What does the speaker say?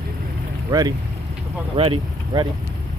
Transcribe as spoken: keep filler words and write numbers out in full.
Ready. Ready. Ready.